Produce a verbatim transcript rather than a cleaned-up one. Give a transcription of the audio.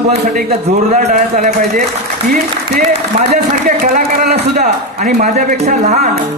बुवांसाठी एकदा जोरदार टाळ्या झाल्या पाहिजे की ते माझ्यासारख्या कलाकाराला सुद्धा आणि माझ्यापेक्षा लहान.